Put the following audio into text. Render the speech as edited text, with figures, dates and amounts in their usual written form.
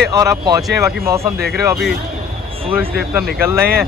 और अब पहुंचे हैं। बाकी मौसम देख रहे हो, अभी सूरज देवता निकल रहे हैं।